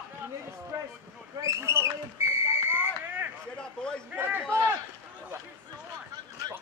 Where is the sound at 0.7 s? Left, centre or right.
Right.